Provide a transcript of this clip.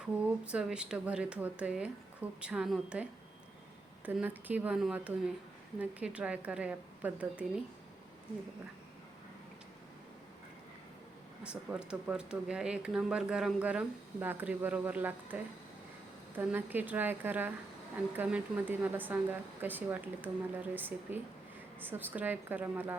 खूप चविष्ट भरीत होतं आहे, खूप छान होतं आहे. तर नक्की बनवा तुम्ही, नक्की ट्राय करा या पद्धतीने. हे बघा, असं परतो परतो घ्या. एक नंबर गरम गरम भाकरी बरोबर लागतं आहे. तर नक्की ट्राय करा आणि कमेंटमध्ये मला सांगा कशी वाटली तुम्हाला रेसिपी. सबस्क्राईब करा मला.